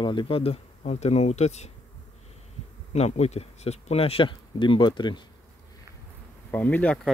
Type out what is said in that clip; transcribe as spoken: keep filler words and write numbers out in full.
La livadă, alte noutăți. N-am, uite, se spune așa din bătrâni. Familia.